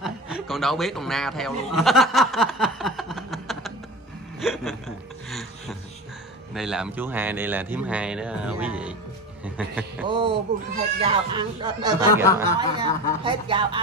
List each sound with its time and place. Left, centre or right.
0.0 s speech: centre
2.6 s chuckle: centre
4.4 s hiccup: centre
6.5 s a man's voice: centre
10.0 s speech: centre